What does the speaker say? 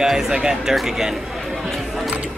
Guys, I got Dirk again.